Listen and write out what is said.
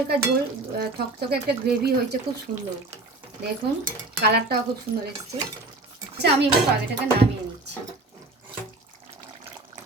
ঝোল থকথকে একটা গ্রেভি হয়েছে, খুব সুন্দর। দেখুন কালারটাও খুব সুন্দর এসেছে। আচ্ছা, আমি এবার তরকারিটাকে নামিয়ে নিচ্ছি।